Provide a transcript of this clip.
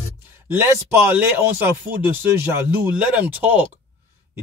Laisse parler, on s'en fout de ce jaloux. Let them talk.